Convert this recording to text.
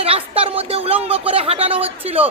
রাস্তার মধ্যে উলঙ্গ করে হাঁটানো হচ্ছিল।